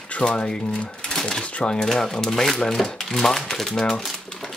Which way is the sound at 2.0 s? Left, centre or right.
Centre.